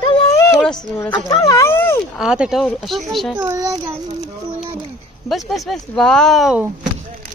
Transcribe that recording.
थोड़ा सा हाथ हटाओ। बस बस बस, वाओ।